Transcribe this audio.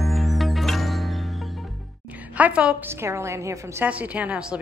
Hi folks, Carol Ann here from Sassy Townhouse Living.